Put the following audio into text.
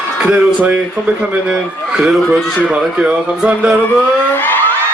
그대로 저희 컴백하면은 그대로 보여주시길 바랄게요. 감사합니다, 여러분.